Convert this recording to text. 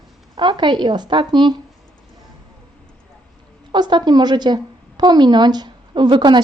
Ok, i ostatni. Ostatni możecie pominąć lub wykonać.